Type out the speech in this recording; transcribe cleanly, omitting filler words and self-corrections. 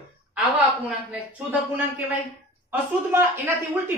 આવા અપૂર્ણાંકને શુદ્ધ અપૂર્ણાંક કહેવાય. અશુદ્ધમાં એનાથી ઉલટી.